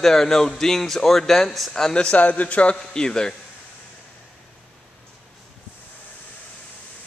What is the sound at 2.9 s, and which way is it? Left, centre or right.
Speech, centre.